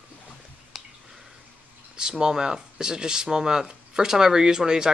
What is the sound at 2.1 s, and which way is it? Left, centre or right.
Speech, right.